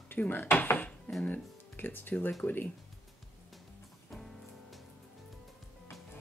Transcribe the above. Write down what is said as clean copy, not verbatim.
Too much, and it gets too liquidy.